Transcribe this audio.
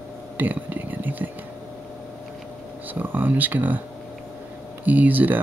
damaging anything. So I'm just gonna ease it out.